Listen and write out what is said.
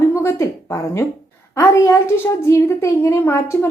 അഭിമുഖത്തിൽ പറഞ്ഞു. ആ റിയാലിറ്റി ഷോ ജീവിതത്തെ ഇങ്ങനെ മാറ്റിമറിച്ചു.